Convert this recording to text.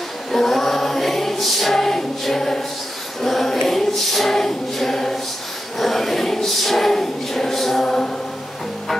Loving strangers, loving strangers, loving strangers, oh.